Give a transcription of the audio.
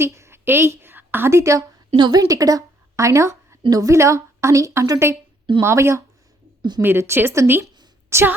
ఏయ్ ఆదిత్య, నువ్వేంటిక్కడ, అయినా నువ్విలా అని అంటుంటే, మావయ్య మీరు చేస్తుంది చాలా.